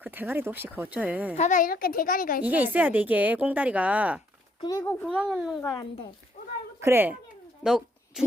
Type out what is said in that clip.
그 대가리도 없이 그 어쩌해. 봐봐, 이렇게 대가리가 있어야 이게 있어야 돼, 이게 꽁다리가. 그리고 구멍 있는 건 안 돼. 그래. 너.